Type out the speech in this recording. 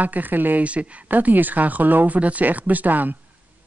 Gelezen dat hij is gaan geloven dat ze echt bestaan.